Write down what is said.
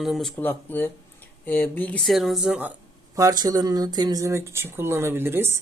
Kulaklığı bilgisayarınızın parçalarını temizlemek için kullanabiliriz.